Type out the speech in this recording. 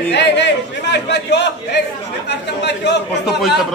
Hej, nemáš baťoch? Hej, nemáš tam baťoch? Postupujte.